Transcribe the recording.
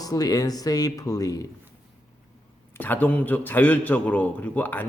And safely. 자동적, 자율적으로 그리고.